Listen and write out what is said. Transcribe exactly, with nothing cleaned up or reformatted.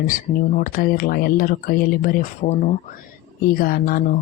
ನೀವು ನೋಡ್ತಾ ಇರಲ್ಲ, ಎಲ್ಲರ ಕೈಯಲ್ಲಿ ಬರೀ ಫೋನು. ಈಗ ನಾನು.